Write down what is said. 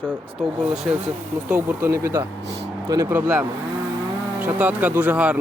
Ще стовбур лишився. Ну, стовбур то не біда, то не проблема. Ще татка дуже гарна.